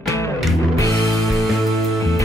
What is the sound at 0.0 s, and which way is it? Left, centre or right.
Music, centre.